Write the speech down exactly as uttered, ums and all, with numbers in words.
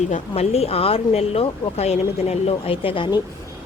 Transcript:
మళ్ళీ ఆరు నెలల్లో ఒక ఎనిమిది నెలల్లో అయితే కానీ.